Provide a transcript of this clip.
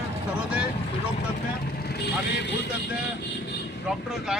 सरोदे, स्त्रीरोगतज्ञ आणि भूलतज्ञ डॉक्टर गाय.